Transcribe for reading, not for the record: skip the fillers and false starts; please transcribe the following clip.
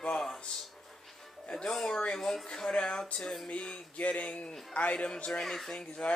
Boss. Now don't worry, it won't cut out to me getting items or anything, because I